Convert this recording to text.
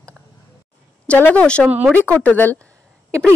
ஜலதோஷம், முடி கொட்டுதல், இப்படி.